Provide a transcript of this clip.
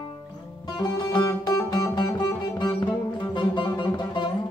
(no speech)